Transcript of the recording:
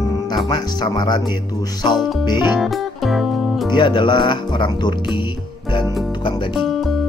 nama samaran yaitu Salt Bae. Dia adalah orang Turki dan tukang daging.